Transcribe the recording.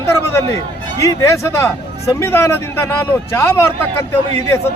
ಸಂದರ್ಭದಲ್ಲಿ ಈ ದೇಶದ ಸಂವಿಧಾನದಿಂದ ನಾನು ಚಾ ಮಾರ್ತಕ್ಕಂಥವನು ಈ ದೇಶದ.